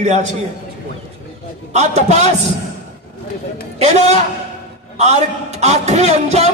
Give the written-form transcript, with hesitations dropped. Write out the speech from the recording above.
રહ્યા છીએ. આ તપાસ એના આખરી અંજામ.